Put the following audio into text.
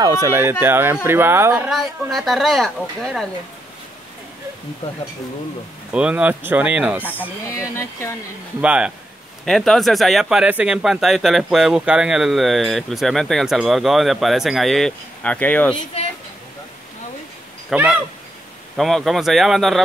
O se lo editaron en privado. Una atarraya, ¿o qué era? Un pasapululo. Unos choninos. Sí, unos chones. Vaya. Entonces ahí aparecen en pantalla, usted les puede buscar exclusivamente en El Salvador Go, donde aparecen ahí aquellos. ¿Cómo se llaman, don Ramón?